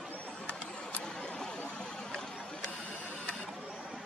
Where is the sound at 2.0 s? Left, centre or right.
Left.